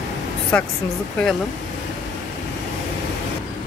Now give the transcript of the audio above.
Saksımızı koyalım.